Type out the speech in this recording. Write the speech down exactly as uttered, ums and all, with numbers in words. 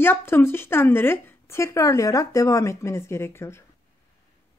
Yaptığımız işlemleri tekrarlayarak devam etmeniz gerekiyor.